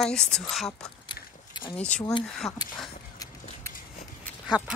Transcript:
Guys, to hop on each one, hop, hop.